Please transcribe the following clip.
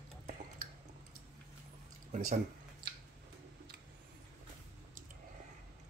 Manisan.